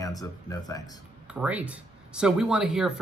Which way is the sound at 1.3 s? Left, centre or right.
Centre.